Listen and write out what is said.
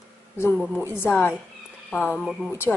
Dùng một mũi rời và một mũi trượt.